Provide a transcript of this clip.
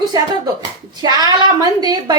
చెదరదు. చాలా మంది.